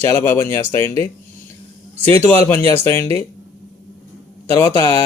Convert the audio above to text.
చాలా బాగా పనిచేస్తాయండి. సేతువాలు పనిచేస్తాయండి. తర్వాత.